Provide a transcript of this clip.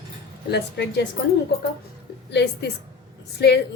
ఇలా స్ప్రెడ్ చేసుకొని ఇంకొక లేస్.